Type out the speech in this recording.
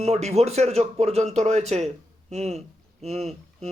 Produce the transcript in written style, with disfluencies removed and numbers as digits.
ডিভোর্সের যোগ পর্যন্ত রয়েছে। হুম হুম।